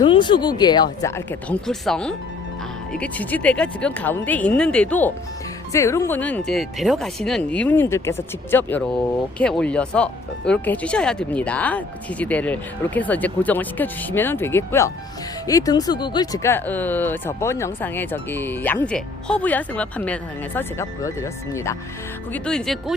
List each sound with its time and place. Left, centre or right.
0.0 s speech: centre